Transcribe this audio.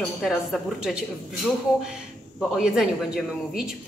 Mu teraz zaburczeć w brzuchu, bo o jedzeniu będziemy mówić.